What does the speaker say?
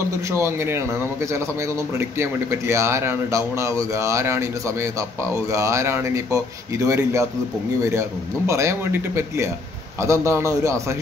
ഒരു ഷോ അങ്ങനെയാണ്. നമുക്ക് ചില സമയത്തൊന്നും പ്രിഡിക്റ്റ് ചെയ്യാൻ വേണ്ടി പറ്റില്ല, ആരാണ് ഡൗൺ ആവുക, ആരാണ് ഇന്ന സമയത്ത് അപ്പാവുക, ആരാണ് ഇനിയിപ്പോൾ ഇതുവരെ ഇല്ലാത്തത് പൊങ്ങി വരിക, അതൊന്നും പറയാൻ വേണ്ടിയിട്ട് പറ്റില്ല. അതെന്താണ് ഒരു.